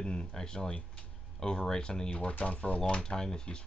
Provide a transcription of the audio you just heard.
Accidentally overwrite something you worked on for a long time if you